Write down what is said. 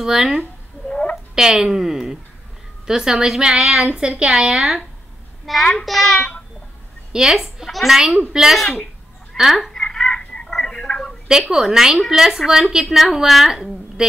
1 10। तो समझ में आया आंसर क्या आया? Ma'am 10। Yes, 9 plus, देखो 9 प्लस 1 कितना हुआ?